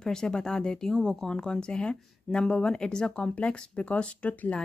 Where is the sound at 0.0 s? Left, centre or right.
Centre.